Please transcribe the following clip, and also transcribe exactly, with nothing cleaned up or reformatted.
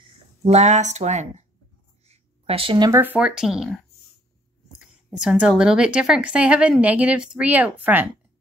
Last one. Question number fourteen. This one's a little bit different because I have a negative three out front.